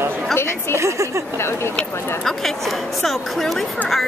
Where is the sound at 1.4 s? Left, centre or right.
Left.